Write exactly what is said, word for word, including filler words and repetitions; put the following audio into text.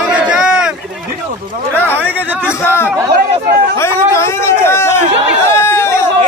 হয়ে গেছে, হয়ে গেছে, হয়ে গেছে।